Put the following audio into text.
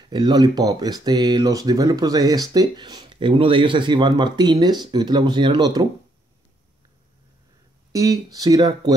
El Lollipop. Los developers de uno de ellos es Iván Martínez, ahorita le vamos a enseñar el otro. Y Cira.